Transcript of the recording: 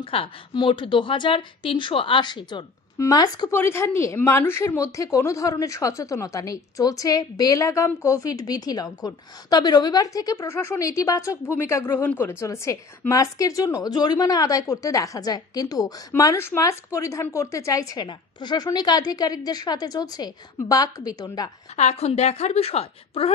সংখ্যা মোট 2380 জন। মাস্ক পরিধান নিয়ে মানুষের মধ্যে কোনো ধরনের সচেতনতা নেই, চলছে বেলাগাম কোভিড বিধি লঙ্ঘন। তবে রবিবার থেকে প্রশাসন ইতিবাচক ভূমিকা গ্রহণ করে চলেছে। মাস্কের জন্য জরিমানা আদায় করতে দেখা যায়, কিন্তু মানুষ মাস্ক পরিধান করতে চাইছে না। প্রশাসনিক আধিকারিকদের সাথে চলছে বাক বিতণ্ডা। এখন দেখার বিষয়।